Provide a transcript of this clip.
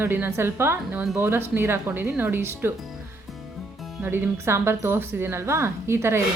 ನೋಡಿ, ನಾನು ಸ್ವಲ್ಪ ಒಂದು ಬೌಲಷ್ಟು ನೀರು ಹಾಕ್ಕೊಂಡಿದ್ದೀನಿ. ನೋಡಿ, ಇಷ್ಟು. ನೋಡಿ, ನಿಮ್ಗೆ ಸಾಂಬಾರು ತೋರಿಸ್ತಿದ್ದೀನಲ್ವಾ, ಈ ಥರ.